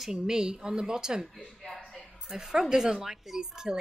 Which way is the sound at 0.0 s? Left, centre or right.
Centre.